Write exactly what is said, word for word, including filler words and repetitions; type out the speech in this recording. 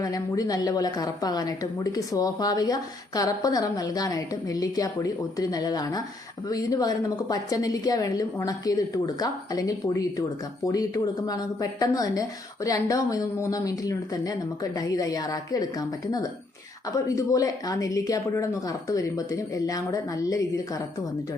തന്നെ മുടി നല്ലപോലെ കറുപ്പാകാനായിട്ട്, മുടിക്ക് സ്വാഭാവിക കറുപ്പ് നിറം നൽകാനായിട്ട് നെല്ലിക്കാപ്പൊടി ഒത്തിരി നല്ലതാണ്. അപ്പോൾ ഇതിന് പകരം നമുക്ക് പച്ച നെല്ലിക്ക വേണമെങ്കിലും ഉണക്കിയത് ഇട്ട് കൊടുക്കാം, അല്ലെങ്കിൽ പൊടി ഇട്ട് കൊടുക്കാം. പൊടി ഇട്ട് കൊടുക്കുമ്പോഴാണ് നമുക്ക് പെട്ടെന്ന് തന്നെ ഒരു രണ്ടോ മൂന്നോ മിനിറ്റിനുള്ളിൽ തന്നെ നമുക്ക് ഡൈ തയ്യാറാക്കി എടുക്കാൻ പറ്റുന്നത്. അപ്പം ഇതുപോലെ ആ നെല്ലിക്കാപ്പൊടിയോടെ ഒന്ന് കറുത്ത് വരുമ്പോഴത്തേനും എല്ലാം കൂടെ നല്ല രീതിയിൽ കറുത്ത് വന്നിട്ടുണ്ട്.